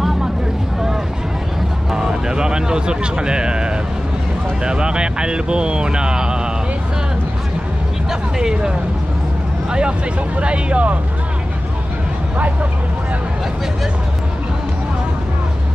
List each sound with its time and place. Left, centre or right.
1.9 s speech: centre
8.1 s speech: centre; by 11.0 s right